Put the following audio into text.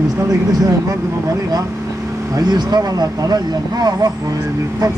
Está la iglesia del Val de Mamariga, ahí estaba la atalaya, no abajo en el puerto.